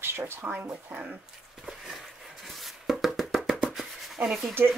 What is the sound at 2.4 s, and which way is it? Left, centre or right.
Music, centre.